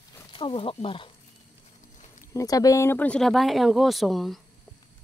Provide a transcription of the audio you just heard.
Allahu Akbar. Ini cabainya ini pun sudah banyak yang gosong.